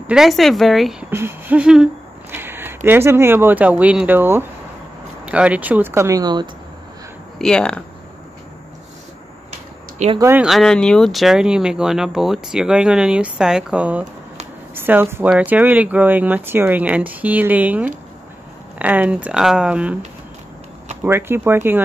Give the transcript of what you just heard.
Did I say very? There's something about a window or the truth coming out. Yeah. You're going on a new journey, you may go on a boat. You're going on a new cycle. Self-worth. You're really growing, maturing, and healing. And keep working.